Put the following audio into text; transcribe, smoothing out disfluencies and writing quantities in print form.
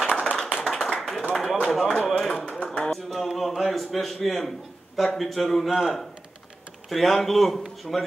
Bravo, bravo, ej. Nacionalno najuspešnijem takmičaru na Trianglu.